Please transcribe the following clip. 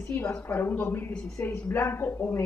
Para un 2016 blanco o negro.